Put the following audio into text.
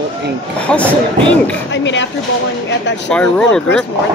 Inc. Hustle Inc. I mean, after bowling at that by Rotogrip.